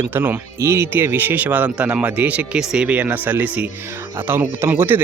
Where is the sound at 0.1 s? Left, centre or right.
Right.